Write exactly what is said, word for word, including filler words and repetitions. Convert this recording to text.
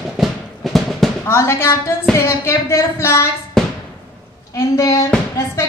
All the captains, they have kept their flags in their respective.